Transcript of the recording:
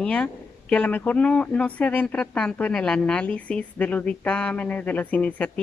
Que a lo mejor no se adentra tanto en el análisis de los dictámenes, de las iniciativas.